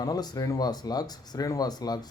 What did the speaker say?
Channel Srinivas vlogs. Srinivas vlogs.